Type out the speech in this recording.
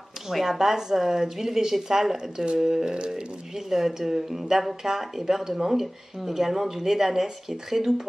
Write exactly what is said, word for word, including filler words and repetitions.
qui Ouais. est à base euh, d'huile végétale, de, d'huile de, d'avocat et beurre de mangue. Mm. Également du lait d'ânesse qui est très doux pour